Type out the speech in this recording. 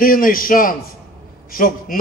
Єдиний шанс, щоб.